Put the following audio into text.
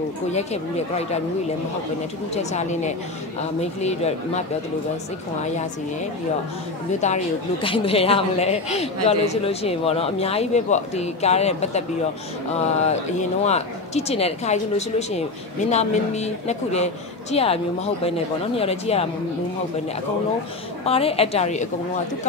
ကိုရိုက်ခဲ့ဘူးတဲ့ character မျိုးတွေလည်းမဟုတ်ဘဲနဲ့ထူးထူးခြားခြားလေးနဲ့အာ main ကလေးအတွက်အမပြောသလိုပဲစိတ်ခွန်အားရစေတယ်ပြီးတော့အမျိုးသားတွေကိုဘယ်လိုကိုင်တွယ်ရမလဲပြောလို့ရှိလို့ရှိရင်ပေါ့နော်အများကြီးပဲပေါ့။ဒီကားနဲ့ပတ်သက်ပြီးတော့အရင်တော့ကြည့်ချင်တဲ့အခါဆိုလို့ရှိရင်မင်းသားမင်းသမီးနှစ်ခုတည်းကြည့်ရတာမျိုးမဟုတ်ပဲနဲ့ပေါ့နော်နှစ်ယောက်တည်းကြည့်ရတာမျိုးမဟုတ်ပဲနဲ့အကုန်လုံးပါတဲ့ actor တွေအကုန်လုံးကသူ့